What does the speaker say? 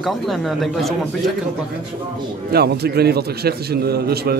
Kantelen en denk dat je zomaar een puntje kunt pakken. Ja, want ik weet niet wat er gezegd is in de rust bij